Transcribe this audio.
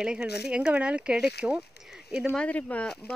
இலைகள் வந்து எங்கே வேணாலும் கிடைக்கும். இந்த மாதிரி.